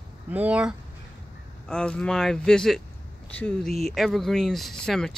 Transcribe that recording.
More of my visit to the Evergreens Cemetery.